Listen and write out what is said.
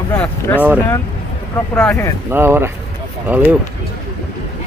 Um abraço. Na hora. Precisando, procurar a gente. Na hora. Valeu.